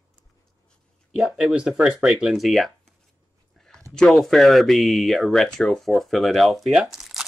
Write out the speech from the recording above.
Yep, it was the first break, Lindsay, yeah. Joel Farabee, retro for Philadelphia.